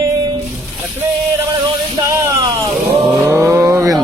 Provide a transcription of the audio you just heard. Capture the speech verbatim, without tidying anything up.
Lakshmi Ramana Govinda. Govinda.